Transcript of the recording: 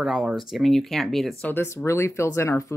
I mean, you can't beat it. So this really fills in our food.